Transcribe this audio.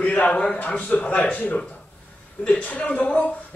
하는 암시도 받아요, 신으로부터. 근데 최종적으로.